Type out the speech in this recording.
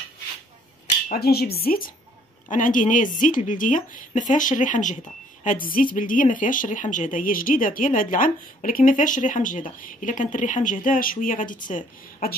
غادي نجيب الزيت، أنا عندي هنايا الزيت البلدية ما فيهاش الريحة مجهده، هاد الزيت بلديه ما فيهاش الريحة مجهده، هي جديدة ديال هاد العام ولكن ما فيهاش الريحة مجهده. الا كانت الريحة مجهده شوية غادي.